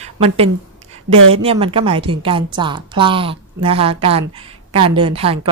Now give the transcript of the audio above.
มันเป็น death เนี่ยมันก็หมายถึงการจากพรากนะคะการเดินทางไกล